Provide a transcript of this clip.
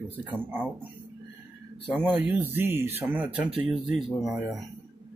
They come out. So I'm going to use these. I'm going to attempt to use these with my.